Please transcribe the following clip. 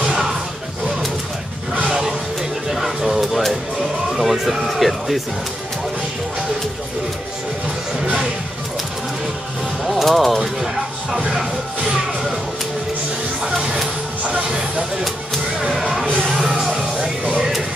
Oh boy, someone's looking to get dizzy. Oh no.